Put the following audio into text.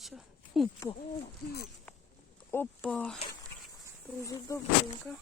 Опа. Опа. Друзі, добренько.